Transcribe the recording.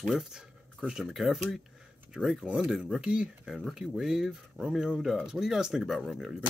Swift, Christian McCaffrey, Drake London rookie, and rookie wave Romeo Doubs. What do you guys think about Romeo? You think